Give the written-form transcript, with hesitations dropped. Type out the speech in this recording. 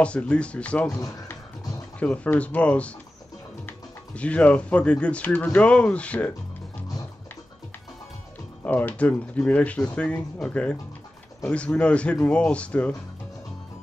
At least or something. Kill the first boss. It's usually how a fucking good streamer goes. Shit. Oh, it didn't give me an extra thingy? Okay. At least we know there's hidden wall stuff.